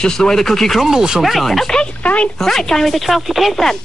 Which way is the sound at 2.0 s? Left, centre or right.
Left.